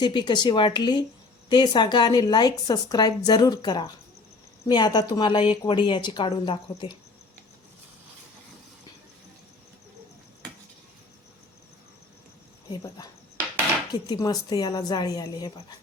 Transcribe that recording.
Recipe कशी वाटली ते सांगा आणि लाईक सबस्क्राईब जरूर करा. मी आता तुम्हाला एक वडी याची काढून दाखवते. हे बघा किती मस्त याला जाळी आली. हे बघा.